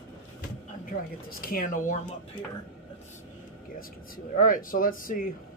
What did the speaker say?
I'm trying to get this can to warm up here. That's gasket sealer. All right, so let's see.